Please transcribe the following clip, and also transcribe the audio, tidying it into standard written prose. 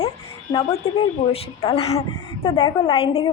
নবদ্বীপের বুড়ো শিবতলা। তো দেখো লাইন দেখে।